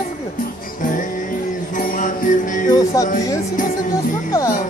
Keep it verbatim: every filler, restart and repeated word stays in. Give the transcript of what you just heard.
Tens uma beleza Eu sabia se você viesse pra cá.